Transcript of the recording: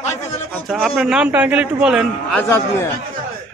আচ্ছা, আপনার নামটা আঙ্কেল একটু বলেন। আজাদ মিয়া।